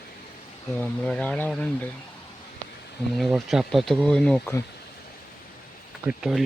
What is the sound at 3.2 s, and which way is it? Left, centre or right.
Speech, centre.